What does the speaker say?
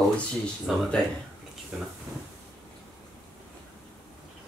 美味しいし飲みたいね。結局な。